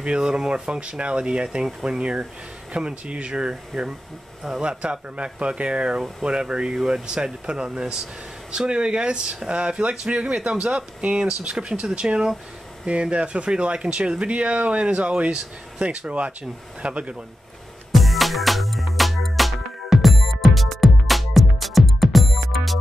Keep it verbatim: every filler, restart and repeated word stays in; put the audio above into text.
You a little more functionality, I think, when you're coming to use your, your uh, laptop or MacBook Air or whatever you uh, decide to put on this. So anyway, guys, uh, if you like this video, give me a thumbs up and a subscription to the channel, and uh, feel free to like and share the video, and as always, thanks for watching. Have a good one.